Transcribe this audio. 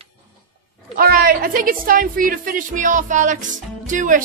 Alright, I think it's time for you to finish me off, Alex. Do it.